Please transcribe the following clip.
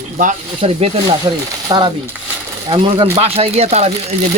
বা সরি বেতের না, সরি তারাবি। আর মনে করেন বাসায় গিয়ে তারাবি, এই যে।